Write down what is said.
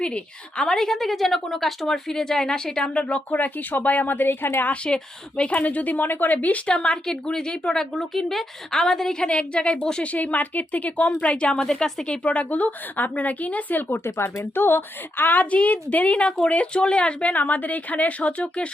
Free. আমার এখান থেকে যেন কোনো কাস্টমার ফিরে যায় না, সেটা আমরা লক্ষ্য রাখি। সবাই আমাদের এখানে আসে, এখানে যদি মনে করে 20টা মার্কেট ঘুরে যেই প্রোডাক্টগুলো কিনবে, আমাদের এখানে এক জায়গায় বসে সেই মার্কেট থেকে কম প্রাইসে আমাদের কাছ থেকে এই প্রোডাক্টগুলো আপনারা কিনে সেল করতে পারবেন। তো আজই দেরি না করে চলে আসবেন আমাদের এখানে সচক্ষে।